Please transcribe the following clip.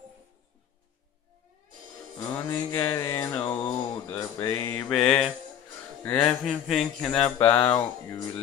Only getting older, baby. I've been thinking about you.